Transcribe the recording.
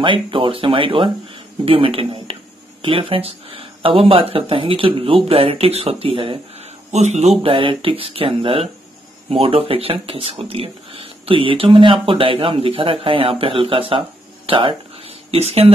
टॉर्सेमाइड और ब्यूमेटेनाइड। Clear friends? अब हम बात करते हैं कि जो लूप डायरेटिक्स होती है उस लूप डायरेटिक्स के अंदर mode of action कैसे होती है। तो ये जो मैंने आपको डायग्राम दिखा रखा है यहाँ पे हल्का सा चार्ट, इसके अंदर।